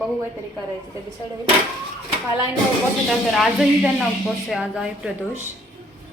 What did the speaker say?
बघू काहीतरी करायचं ते डिसाईड होईल. काल आईंना उपवास होता, तर आजही त्यांना उपवास आहे. आज आहे प्रदोष.